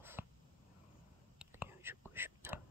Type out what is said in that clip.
그냥 죽고 싶다.